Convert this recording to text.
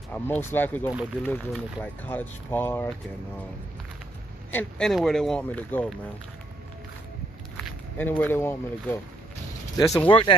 I'm most likely going to be delivering it like College Park and anywhere they want me to go, man. Anywhere they want me to go. There's some work that